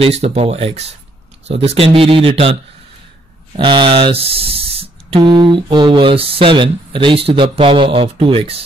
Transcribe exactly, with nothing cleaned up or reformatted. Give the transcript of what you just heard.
Raised to the power x. So this can be rewritten as two over seven raised to the power of two x.